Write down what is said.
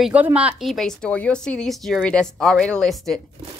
You go to my eBay store, you'll see these jewelry that's already listed.